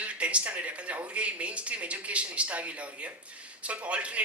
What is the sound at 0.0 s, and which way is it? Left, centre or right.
Speech, right.